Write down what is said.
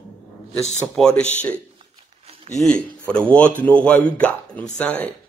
Just support this shit. Yeah, for the world to know what we got. You know what I'm saying?